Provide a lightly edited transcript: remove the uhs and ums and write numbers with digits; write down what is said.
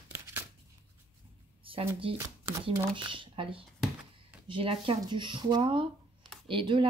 Samedi, dimanche, allez. J'ai la carte du choix et de la